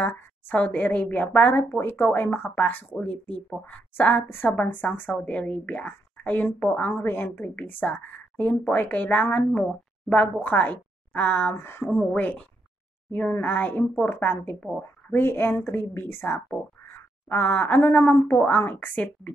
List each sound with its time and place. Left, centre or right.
0.0 s a woman's voice: left
6.9 s a woman's voice: left
12.1 s a woman's voice: centre